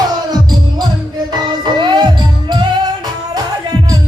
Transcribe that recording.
పువ్వంటి దాసులు. నారాయణ.